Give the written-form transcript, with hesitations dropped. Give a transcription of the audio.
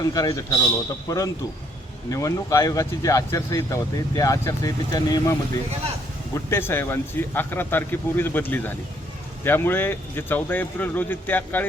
करायचं ठरवलं होतं, परंतु निवडणूक आयोगाची जी आचारसंहिता होती त्या आचारसंहितेच्या नियमामध्ये गुट्टे साहेबांची 11 तारखेपूर्वीच बदली झाली. त्यामुळे जे 14 एप्रिल रोजी त्या काळी.